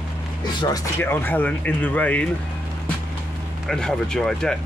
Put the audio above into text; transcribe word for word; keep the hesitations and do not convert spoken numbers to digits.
It's nice to get on Helen in the rain and have a dry deck.